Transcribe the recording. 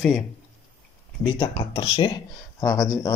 فيه بطاقة ترشيح، راه غادي.